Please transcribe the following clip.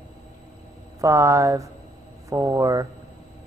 5, 4.